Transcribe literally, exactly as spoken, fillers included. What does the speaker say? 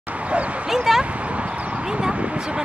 Linda, Linda,